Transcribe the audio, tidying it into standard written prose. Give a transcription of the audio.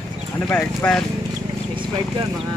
Ano ba, expired? Expired ka, mga